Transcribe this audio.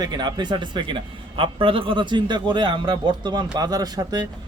কিনা, আপনি স্যাটিসফাই কিনা, আপনাদের কথা চিন্তা করে আমরা বর্তমান বাজারের সাথে।